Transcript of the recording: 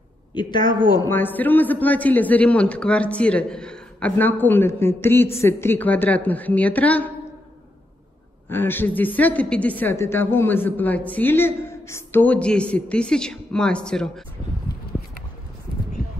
Итого мастеру мы заплатили за ремонт квартиры однокомнатной 33 квадратных метра, 60 и 50. Итого мы заплатили 110 тысяч мастеру.